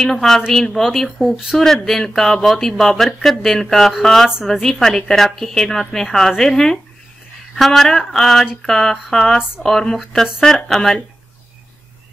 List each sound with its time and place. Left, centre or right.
0.0 s speech: centre